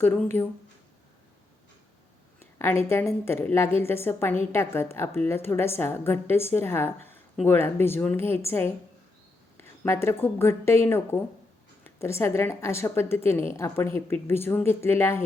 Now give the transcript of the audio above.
करून घेऊ आणि त्यानंतर लागेल तसं पाणी टाकत आपल्याला थोडासा घट्टसर हा गोळा भिजवून घ्यायचा आहे. मात्र खूप घट्टही नको. तर साधारण अशा पद्धतीने आपण हे पीठ भिजवून घेतलेलं आहे.